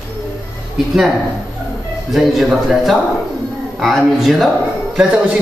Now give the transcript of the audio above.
2 زائد جذر 3 عامل جذر 3 أس.